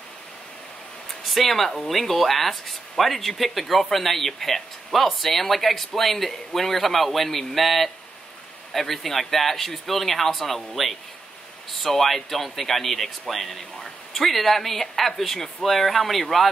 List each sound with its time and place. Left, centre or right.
1.2 s speech: centre